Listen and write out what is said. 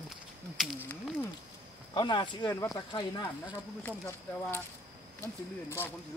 เขาน่าสิเอิ้นว่าตะไคร่น้ำนะครับคุณผู้ชมครับ แต่ว่ามันสิลื่นบ่ ผมสิ